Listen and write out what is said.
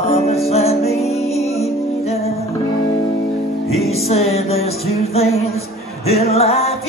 Father sat me down. He said there's two things in life.